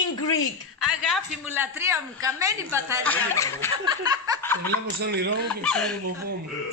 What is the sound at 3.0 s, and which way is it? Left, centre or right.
Speech, centre.